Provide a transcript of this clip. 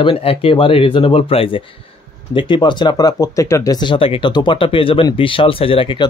একেবারে রিজনেবল প্রাইসে। দেখতেই পাচ্ছেন আপনারা প্রত্যেকটা ড্রেসের সাথে এক একটা দোপাট্টা পেয়ে যাবেন, বিশাল সাইজের এক একটা।